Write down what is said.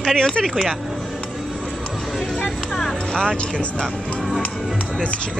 Kani unsa ni kuya? Chicken stock. Ah, chicken stock. So that's chicken.